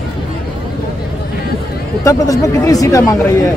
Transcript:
उत्तर प्रदेश में कितनी सीटें मांग रही है?